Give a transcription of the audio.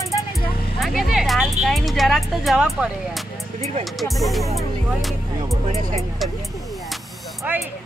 ચાલ, કઈ નહીં, જરાક તો જવા પડે યાર. મને સેન્ડ કરજે. ઓય.